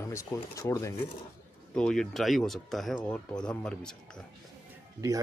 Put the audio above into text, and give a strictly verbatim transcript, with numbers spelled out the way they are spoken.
हम इसको छोड़ देंगे तो ये ड्राई हो सकता है और पौधा मर भी सकता है। डिहाइड्रेशन।